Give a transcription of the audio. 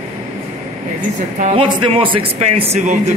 What's the most expensive of the